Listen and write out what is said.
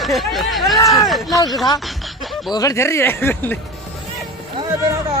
ना था। वो फिर धर रही है।